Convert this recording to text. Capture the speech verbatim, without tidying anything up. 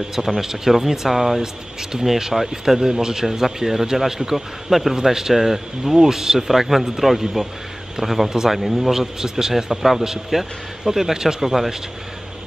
Co tam jeszcze? Kierownica jest sztywniejsza i wtedy możecie zapierdzielać, tylko najpierw znajdźcie dłuższy fragment drogi, bo trochę wam to zajmie. Mimo że przyspieszenie jest naprawdę szybkie, no to jednak ciężko znaleźć.